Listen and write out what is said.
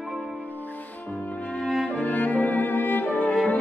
(no speech)